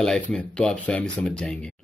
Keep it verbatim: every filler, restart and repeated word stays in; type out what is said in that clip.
Life में, तो आप स्वयं ही समझ जाएंगे।